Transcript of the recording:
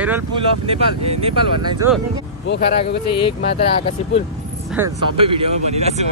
Viral pool of Nepal, ए नेपाल भन्न हो। पोखराको चाहिँ एक मात्र आकाशे पुल। सबै भिडियोमा भनिरहेको छु।